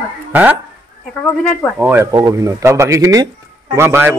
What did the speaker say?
হা? একক অভিনয়ত পোৱা। অঁ, একক অভিনয়। তাৰ বাকীখিনি তোমাৰ বাই।